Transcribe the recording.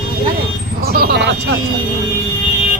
Jalebi.